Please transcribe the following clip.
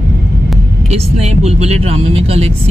इसने बुलबुले ड्रामे में कल एक